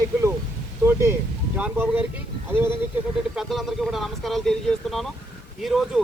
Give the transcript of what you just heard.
నాయకులు తోటి జాన్ బాబు గారికి, అదేవిధంగా ఇచ్చేసినటువంటి పెద్దలందరికీ కూడా నమస్కారాలు తెలియజేస్తున్నాను. ఈరోజు.